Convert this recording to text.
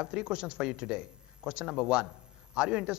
I have three questions for you today. Question number 1. Are you interested?